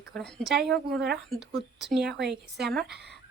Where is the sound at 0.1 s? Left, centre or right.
Centre.